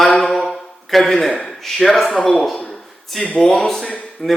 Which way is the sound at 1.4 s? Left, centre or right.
Centre.